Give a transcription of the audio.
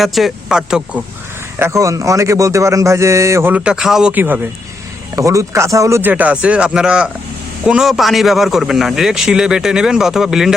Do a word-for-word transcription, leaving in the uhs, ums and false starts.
হচ্ছে পার্থক্য। এখন অনেকে বলতে পারেন ভাই যে হলুদটা খাওয়াবো কীভাবে? হলুদ, কাঁচা হলুদ যেটা আছে, আপনারা কোনো পানি ব্যবহার করবেন না, ডিরেক্ট শিলে বেটে নেবেন বা অথবা ব্লেন্ডার।